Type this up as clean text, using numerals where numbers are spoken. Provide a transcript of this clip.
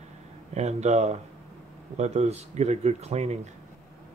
and let those get a good cleaning.